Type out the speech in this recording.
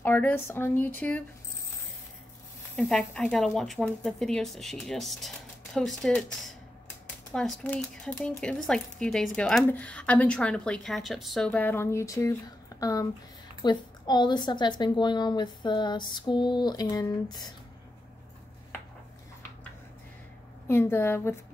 Artiss on YouTube. In fact, I gotta watch one of the videos that she just posted last week, I think. It was like a few days ago. I've been trying to play catch up so bad on YouTube, with all the stuff that's been going on with school and with